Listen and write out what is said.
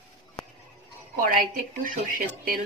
কড়াইতে একটু সর্ষের তেল।